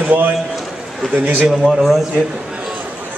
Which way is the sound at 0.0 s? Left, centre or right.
Right.